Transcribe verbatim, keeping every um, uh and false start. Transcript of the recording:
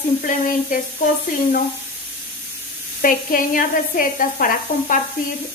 Simplemente cocino pequeñas recetas para compartir.